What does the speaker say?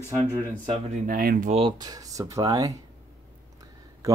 679 volt supply.